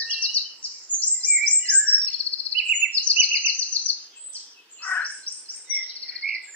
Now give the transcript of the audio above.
(no speech)